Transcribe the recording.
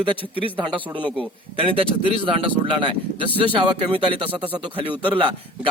त्या छत्रीच दांडा सोडू नको. त्याने त्या छत्रीच दांडा सोडला नाही. जशी जशी हवा कमी आली तसा तसा तो खाली उतरला.